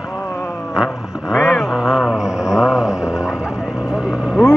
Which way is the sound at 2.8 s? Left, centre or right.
Left.